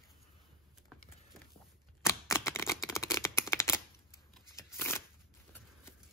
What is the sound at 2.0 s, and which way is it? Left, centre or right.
Shuffling cards, centre.